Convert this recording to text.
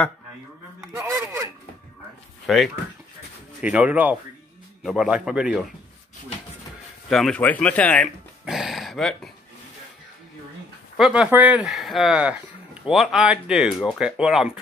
See? He knows it all. Nobody likes my videos. So I'm just wasting my time. But my friend, what I do, okay, what I'm